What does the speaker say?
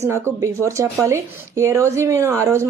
నాకు బిఫోర్ చెప్పాలి. ఏ రోజు నేను ఆ రోజు.